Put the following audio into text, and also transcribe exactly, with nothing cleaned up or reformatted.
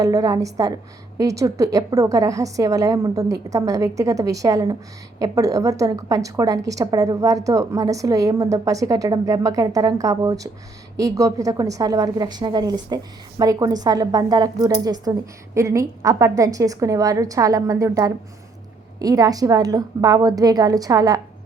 రాణిస్తారు. వీరి చుట్టూ ఎప్పుడూ ఒక రహస్య వలయం ఉంటుంది. తమ వ్యక్తిగత విషయాలను ఎప్పుడు ఎవరితోనూ పంచుకోవడానికి ఇష్టపడరు. వారితో మనసులో ఏముందో పసిగట్టడం బ్రహ్మకైనా తరం కాకపోవచ్చు. ఈ గోప్యత కొన్నిసార్లు వారికి రక్షణగా నిలిస్తే, మరి కొన్నిసార్లు బంధాలకు దూరం చేస్తుంది. వీరిని అపార్థం చేసుకునేవారు చాలామంది ఉంటారు. ఈ రాశి వారిలో భావోద్వేగాలు చాలా.